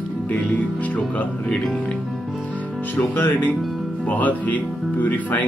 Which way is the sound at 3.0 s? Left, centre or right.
Left.